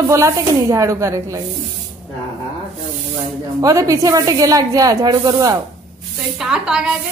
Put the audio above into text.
बोलाते कि नहीं झाड़ू करे के लगी? वो तो पीछे बटे गेला जा झाड़ू करू आओ। तो का टांगा।